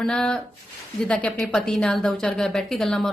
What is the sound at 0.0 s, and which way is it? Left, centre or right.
A woman's voice, centre.